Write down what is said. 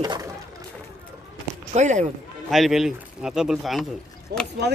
કઈ લાવ્યો? હાલી પેલી હા તો પેલું ખાણું છે.